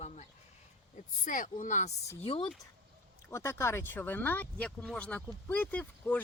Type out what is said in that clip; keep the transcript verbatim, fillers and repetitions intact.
Це у нас йод, отака речовина, яку можна купити в кожній.